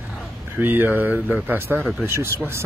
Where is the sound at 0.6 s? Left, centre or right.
Right.